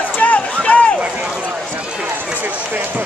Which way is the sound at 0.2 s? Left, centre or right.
Left.